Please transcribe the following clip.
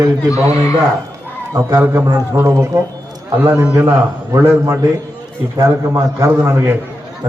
ರೀತಿ ಭಾವನೆಯಿಂದ ನಾವು ಕಾರ್ಯಕ್ರಮ ನಡೆಸ್ಕೊಂಡು ಹೋಗ್ಬೇಕು. ಅಲ್ಲ, ನಿಮಗೆಲ್ಲ ಒಳ್ಳೇದು ಮಾಡಿ. ಈ ಕಾರ್ಯಕ್ರಮ ಕರೆದು ನನಗೆ.